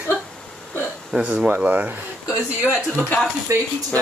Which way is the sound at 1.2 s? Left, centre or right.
Right.